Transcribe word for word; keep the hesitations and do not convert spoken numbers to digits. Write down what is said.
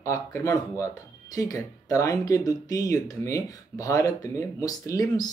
आक्रमण हुआ था। ठीक है, तराइन के द्वितीय युद्ध में भारत में मुस्लिम।